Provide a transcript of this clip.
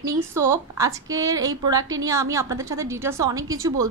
Soap. আজকের এই প্রোডাক্টটি নিয়ে আমি আপনাদের সাথে ডিটেলসে অনেক কিছু বলবো।